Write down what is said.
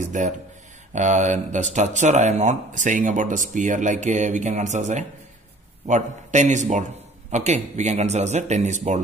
Is there. The structure, I am not saying about the sphere, like we can consider as a what, tennis ball. Okay, we can consider as a tennis ball.